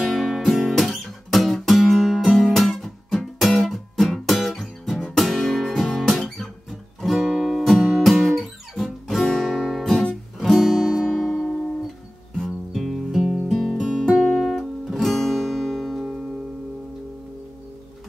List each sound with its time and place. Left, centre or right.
0.0 s music: centre
5.1 s guitar: centre
10.4 s music: centre
12.7 s music: centre
13.6 s music: centre
14.2 s guitar: centre